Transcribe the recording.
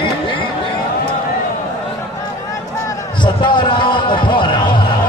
17-18।